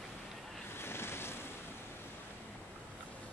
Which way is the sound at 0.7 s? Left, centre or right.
Left.